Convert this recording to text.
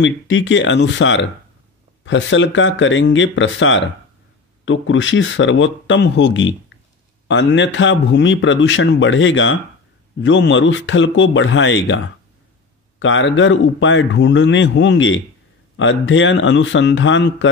मिट्टी के अनुसार फसल का करेंगे प्रसार तो कृषि सर्वोत्तम होगी, अन्यथा भूमि प्रदूषण बढ़ेगा जो मरुस्थल को बढ़ाएगा। कारगर उपाय ढूंढने होंगे, अध्ययन अनुसंधान।